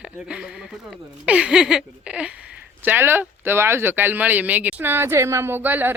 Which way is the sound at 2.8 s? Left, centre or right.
Right.